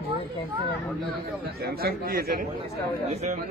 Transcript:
Samsung কি এটা রে?